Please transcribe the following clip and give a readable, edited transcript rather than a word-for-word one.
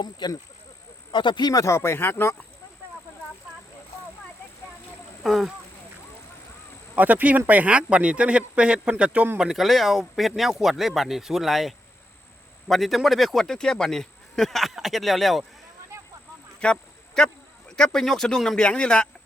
มอัน เอาทัพพี่มาถอไปหักเนาะ เออ เอาทัพพี่มันไปหักบัดนี้จังเฮ็ดไปเฮ็ดเพิ่นกระจมบัดนี้ก็เลยเอาไปเฮ็ดแนวขวดเลยบัดนี้ศูนย์หลาย บัดนี้จังบ่ได้ไปขวดจักเที่ยบัดนี้ เฮ็ดแล้วแล้ว ครับกับไปยกสะดุ้งน้ำแดงนี่ล่ะ